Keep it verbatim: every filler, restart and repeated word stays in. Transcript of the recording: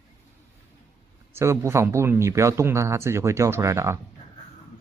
这个无纺布你不要动它，它自己会掉出来的啊。